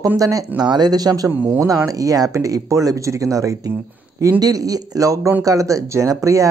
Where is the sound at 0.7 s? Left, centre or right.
Right.